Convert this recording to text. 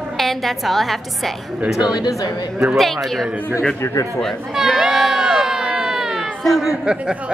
And that's all I have to say. There you go. Totally deserve it. You're well hydrated. Thank you. You're good. You're good for it. Yeah!